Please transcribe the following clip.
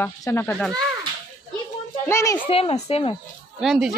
चना का दाल। नहीं नहीं, सेम है, सेम है, रहने दीजिए।